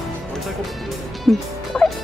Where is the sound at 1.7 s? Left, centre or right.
Centre.